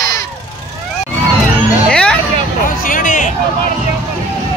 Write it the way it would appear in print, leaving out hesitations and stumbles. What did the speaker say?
હે?